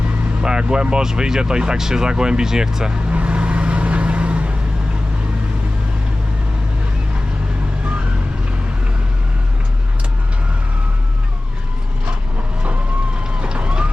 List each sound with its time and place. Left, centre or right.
0.4 s speech: right
3.1 s vehicle: right
13.4 s vehicle: right